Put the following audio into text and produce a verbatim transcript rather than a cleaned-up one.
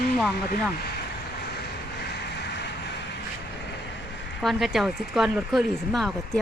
มองค่ะพี่น้อง ก่อนเขาเจ้าสิก่อนรถเคอรี่สิมาเอาก็เตรียม